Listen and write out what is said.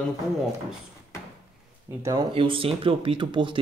Com óculos. Então eu sempre opto por ter.